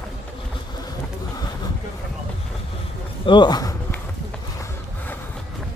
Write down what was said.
Oh.